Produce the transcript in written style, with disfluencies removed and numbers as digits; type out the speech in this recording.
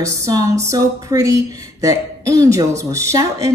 Song so pretty the angels will shout and